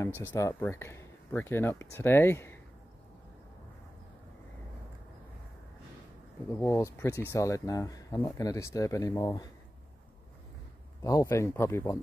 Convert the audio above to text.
To start bricking up today, but the wall's pretty solid now. I'm not going to disturb any more. The whole thing probably